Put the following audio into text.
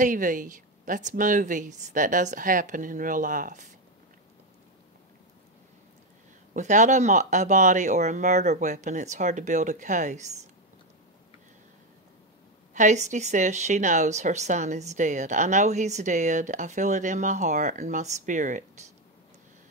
TV. That's movies. That doesn't happen in real life. Without a body or a murder weapon, it's hard to build a case. Hasty says she knows her son is dead. I know he's dead. I feel it in my heart and my spirit.